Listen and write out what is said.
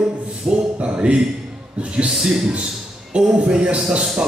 Voltarei. Os discípulos ouvem estas palavras.